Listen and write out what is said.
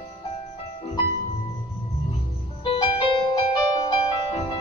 (no speech)